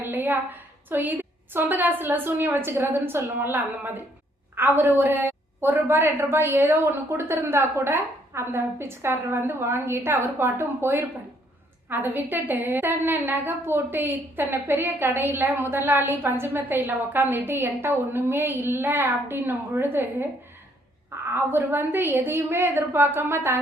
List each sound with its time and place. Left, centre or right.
0.0 s a sound: right
0.9 s a woman's voice: right
21.2 s a woman's voice: right